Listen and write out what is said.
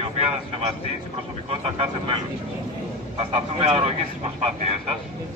Η οποία θα σεβαστεί την προσωπικότητα κάθε μέλους της. Θα σταθούμε αρωγοί στις προσπάθειές σας.